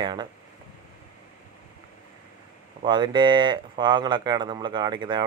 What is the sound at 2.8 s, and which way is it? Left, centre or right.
Speech, centre.